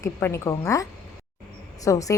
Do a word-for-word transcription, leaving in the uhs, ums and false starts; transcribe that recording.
Skip பண்ணிக்கோங்க. So.